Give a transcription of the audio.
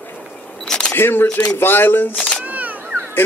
Hemorrhaging violence.